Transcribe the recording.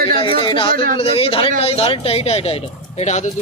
এটা হাতে তুলে দেবে, এই ধারেরটা, এই ধারেরটা, এইটা, এটা, এটা, এটা হাতে।